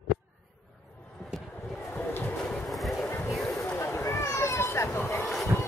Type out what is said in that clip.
Just a sec, okay?